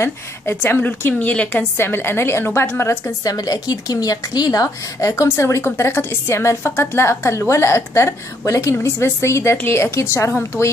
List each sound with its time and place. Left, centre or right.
0.0 s a woman's voice: left
1.8 s a woman's voice: left
3.3 s a woman's voice: left
5.1 s a woman's voice: left